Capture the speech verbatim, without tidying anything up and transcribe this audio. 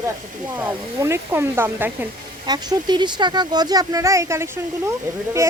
Wow, অনেক কম দাম দেখেন, একশো তিরিশ টাকা গজে আপনারা এই কালেকশনগুলো পেয়ে।